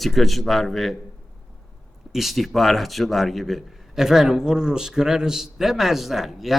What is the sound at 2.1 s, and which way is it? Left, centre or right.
A man's voice, centre.